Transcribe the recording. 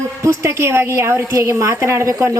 ಪುಸ್ತಕೀಯವಾಗಿ ಯಾವ ರೀತಿಯಾಗಿ ಮಾತನಾಡಬೇಕು ಅನ್ನೋ.